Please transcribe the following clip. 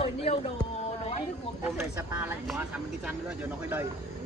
Nhiều đồ ăn thức uống. Hôm nay Sapa lạnh quá, sắm cái chăn nữa giờ nó hơi đầy.